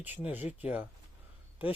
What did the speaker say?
Вічне життя. Те,